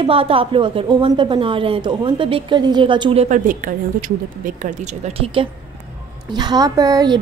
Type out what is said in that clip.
बाद आप लोग अगर ओवन पर बना रहे हैं तो ओवन पर बेक कर दीजिएगा, चूल्हे पर बेक कर रहे हैं तो चूल्हे पर बेक कर दीजिएगा, ठीक है। यहाँ पर ये।